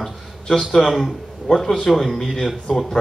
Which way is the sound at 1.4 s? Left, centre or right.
Centre.